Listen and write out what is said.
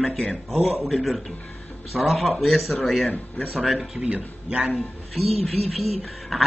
المكان، هو وجيلبرتو بصراحة، وياسر ريان، ياسر ريان الكبير، يعني في.